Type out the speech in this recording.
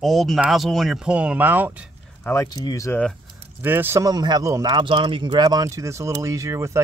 Old nozzle when you're pulling them out. I like to use this. Some of them have little knobs on them you can grab onto. That's a little easier with.